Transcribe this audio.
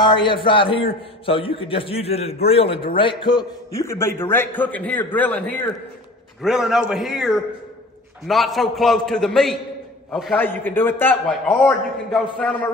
Is right here, so you could just use it as a grill and direct cook. You could be direct cooking here, grilling here, grilling over here, not so close to the meat. Okay, you can do it that way. Or you can go Santa Maria.